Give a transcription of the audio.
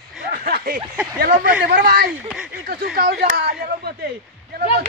Dia lompat te, baru mai. Iko suka udah, dia lompat te. Dia lompat.